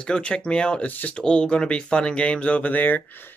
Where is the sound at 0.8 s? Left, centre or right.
Left.